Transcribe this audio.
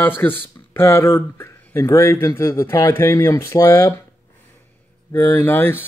Damascus pattern engraved into the titanium slab. Very nice.